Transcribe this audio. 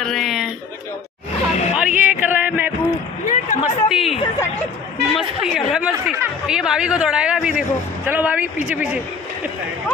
कर रहे हैं और ये कर रहा है मैकू मस्ती मस्ती कर रहा है मस्ती। ये भाभी को दौड़ाएगा अभी, देखो। चलो भाभी पीछे पीछे।